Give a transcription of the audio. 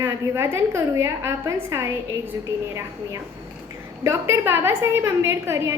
अभिवादन करूया, आपण सारे एकजुटीने राहूया. डॉक्टर बाबासाहेब आंबेडकर.